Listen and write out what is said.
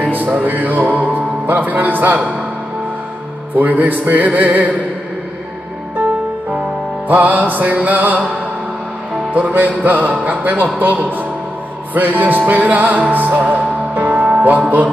A Dios. Para finalizar, puedes tener paz en la tormenta, cantemos todos, fe y esperanza cuando.